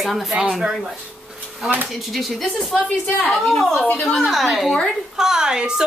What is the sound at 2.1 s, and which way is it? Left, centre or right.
A woman's voice, centre.